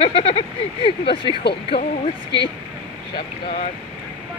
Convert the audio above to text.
It must be called Go Whiskey. Shut the dog.